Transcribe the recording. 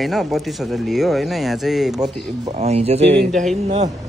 होइन, 32,000 लियो होइन। यहाँ चाहिँ हिजो चाहिँ।